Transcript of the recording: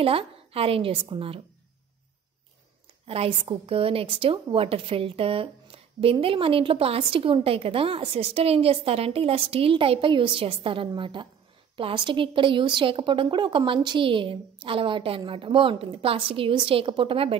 ఇలా అరేంజ్ చేసుకున్నారు. Rice cooker, next water filter. బిందెలు మన ఇంట్లో ప్లాస్టిక్ ఉంటాయి కదా, సిస్టర్ ఏం చేస్తారంటే ఇలా స్టీల్ టైపే యూస్ చేస్తారనమాట. ప్లాస్టిక్ ఇక్కడ యూస్ చేయకపోవడం కూడా ఒక మంచి అలవాటే అనమాట, బాగుంటుంది. Plastic use చేయకపోవటమే better.